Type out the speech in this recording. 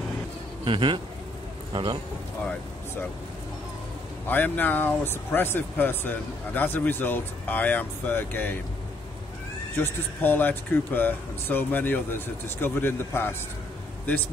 Mm-hmm. Hold on. All right, so I am now a suppressive person, and as a result, I am fair game. Just as Paulette Cooper and so many others have discovered in the past, this